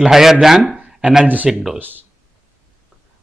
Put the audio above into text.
Higher than analgesic dose.